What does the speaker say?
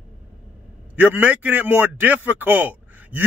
You're making it more difficult.